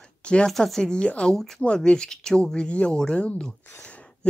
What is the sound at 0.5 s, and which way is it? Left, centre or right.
Speech, centre.